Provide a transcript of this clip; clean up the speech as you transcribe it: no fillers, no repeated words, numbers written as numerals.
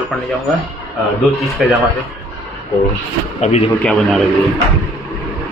पढ़ने जाऊँगा। दो चीज़ का जमा थे, तो अभी देखो क्या बना रही है।